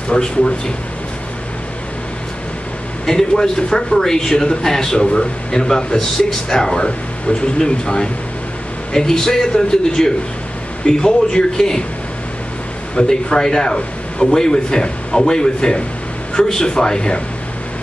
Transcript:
Verse 14. And it was the preparation of the Passover in about the sixth hour, which was noontime. And he saith unto the Jews, Behold your king. But they cried out, Away with him, away with him, crucify him.